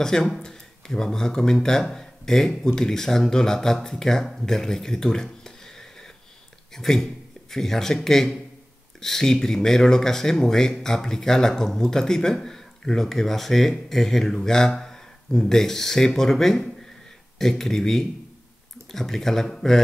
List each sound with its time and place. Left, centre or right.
0.0 s speech: centre